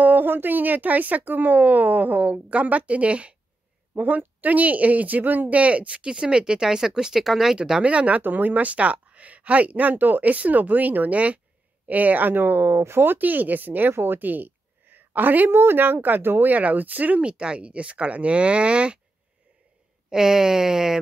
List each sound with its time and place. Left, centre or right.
0.0 s speech: right
3.9 s speech: right; by 7.8 s centre
7.8 s speech: right
8.2 s speech: right
13.9 s a sound: right
15.5 s speech: right
17.2 s speech: right
20.1 s speech: centre